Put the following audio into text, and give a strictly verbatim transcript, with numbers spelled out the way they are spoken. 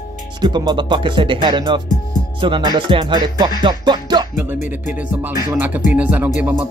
Stupid motherfucker said they had enough. Still don't understand how they fucked up, fucked up. Millimeter Peters and Mollies when I Cafinas, I don't give a mother.